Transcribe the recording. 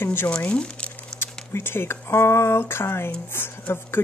Conjoin. We take all kinds of good.